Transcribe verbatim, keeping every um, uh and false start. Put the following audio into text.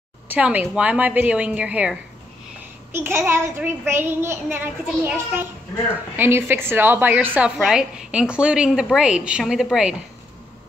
Tell me, why am I videoing your hair? Because I was rebraiding it and then I put some hairspray. Come here. And you fixed it all by yourself, right? Including the braid. Show me the braid.